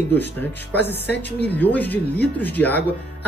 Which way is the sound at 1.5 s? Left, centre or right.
Centre.